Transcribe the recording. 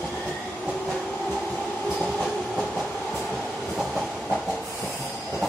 (no speech)